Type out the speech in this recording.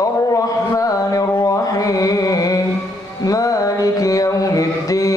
الرحمن الرحيم. مالك يوم الدين.